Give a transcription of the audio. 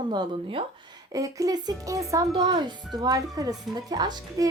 Alınıyor. Klasik insan doğaüstü varlık arasındaki aşk.